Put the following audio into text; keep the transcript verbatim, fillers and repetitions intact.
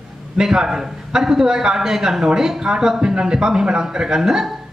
මේ කාඩ් එක. හරි පුතේ, ඔයා කාඩ් එක ගන්න ඕනේ. කාටවත් පෙන්වන්න එපා. මෙහෙම ලං කරගන්න.